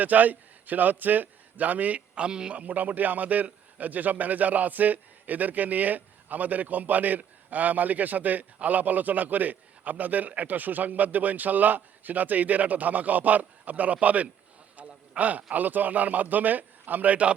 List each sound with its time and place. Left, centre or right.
0.0 s a man's voice: right
2.1 s speech: right
2.6 s a man's voice: right